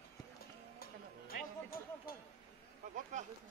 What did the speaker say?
9-6.